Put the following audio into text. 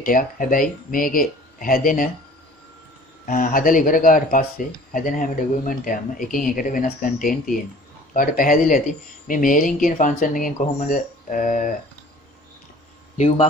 එකක්. හැබැයි මේකේ හැදෙන හදලා ඉවර කරාට පස්සේ හැදෙන හැම ඩොකියුමන්ට් එකක්ම එකින් එකට වෙනස් කන්ටෙන්ට් තියෙනවා. ඔයාලට පැහැදිලි ඇති මේ මේලින් කියන ෆන්ක්ෂන් එකෙන් කොහොමද ලියුමක්.